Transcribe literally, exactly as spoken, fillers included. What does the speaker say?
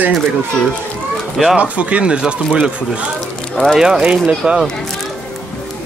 Ingewikkeld voor ons. Dat is Ja. gemaakt voor kinderen, dat is te moeilijk voor ons. Ah, ja, eigenlijk wel.